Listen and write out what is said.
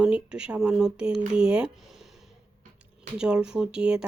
একটু সামান্য তেল দিয়ে জল ফুটিয়ে।